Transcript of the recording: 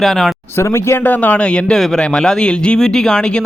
ശ്രമിക്കേണ്ടതെന്നാണ് എന്റെ അഭിപ്രായം. അല്ലാതെ LGBT കാണിക്കുന്ന.